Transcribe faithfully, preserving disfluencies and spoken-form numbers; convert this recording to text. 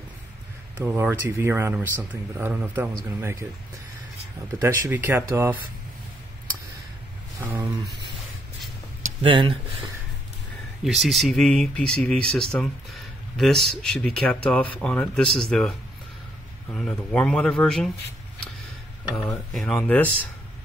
Throw a little R T V around them or something, but I don't know if that one's gonna make it. Uh, but that should be capped off. Um, then your C C V, P C V system, this should be capped off on it. This is the, I don't know, the warm weather version. Uh, and on this,